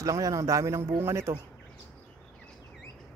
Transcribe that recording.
Lang yan, ang dami ng bunga nito.